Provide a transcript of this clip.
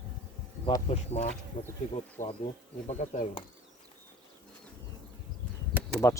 Wartość ma dla takiego odkładu niebagatelną. Zobaczcie.